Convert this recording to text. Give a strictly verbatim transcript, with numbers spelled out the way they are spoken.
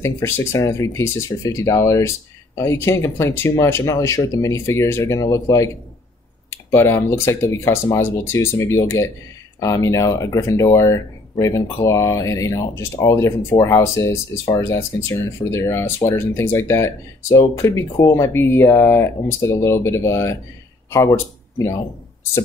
Think for six hundred three pieces for fifty dollars, uh, you can't complain too much. I'm not really sure what the minifigures are gonna look like, but um, looks like they'll be customizable too. So maybe you'll get, um, you know, a Gryffindor, Ravenclaw, and you know, just all the different four houses as far as that's concerned for their uh, sweaters and things like that. So could be cool. Might be uh, almost like a little bit of a Hogwarts, you know,